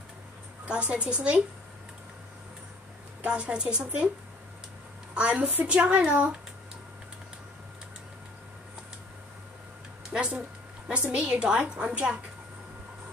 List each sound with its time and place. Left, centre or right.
0.7 s a woman's voice: centre
3.2 s a woman's voice: centre
5.1 s a woman's voice: right
10.1 s a woman's voice: centre